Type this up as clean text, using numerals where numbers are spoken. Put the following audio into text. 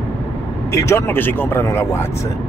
Il giorno che si comprano la UAZ,